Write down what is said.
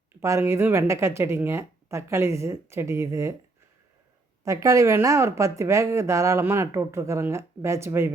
பாருங்கள், இதுவும் வெண்டைக்காய் செடிங்க. தக்காளி செடி இது. தக்காளி வேணால் ஒரு 10 பேக்கு தாராளமாக நட்டு விட்ருக்குறேங்க, பேட்ச் பை.